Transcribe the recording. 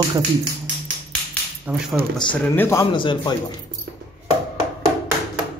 خفيف، ده مش fiber بس رنيته عامله زي ال fiber.